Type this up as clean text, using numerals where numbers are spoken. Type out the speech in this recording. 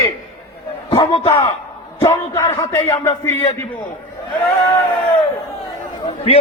ক্ষমতা জনতার হাতেই আমরা ফিরিয়ে দিব। প্রিয়।